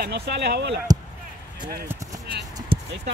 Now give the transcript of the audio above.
No sale esa bola. Ahí está.